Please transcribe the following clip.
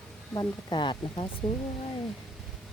บรรยากาศนะคะสวย